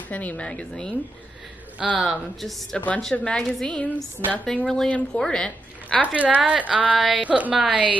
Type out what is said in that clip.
Penney magazine. Just a bunch of magazines, nothing really important. After that, I put my